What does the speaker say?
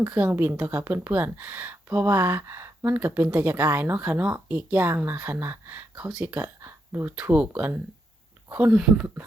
เครื่องบินเถาะค่ะเพื่อนๆ เพราะว่ามันก็เป็นตาอยากอายเนาะค่ะเนาะอีกอย่างนะค่ะนะเขาสิก็ดูถูกอัน คน